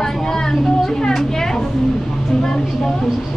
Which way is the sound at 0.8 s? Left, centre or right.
Centre.